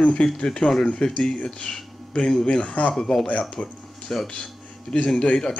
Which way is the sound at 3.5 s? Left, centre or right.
Left.